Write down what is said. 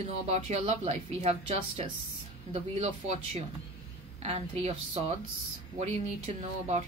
Know about your love life. We have Justice, the Wheel of Fortune, and Three of Swords. What do you need to know about